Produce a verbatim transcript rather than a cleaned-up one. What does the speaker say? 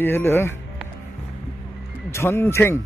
হলো ঝনঝেং।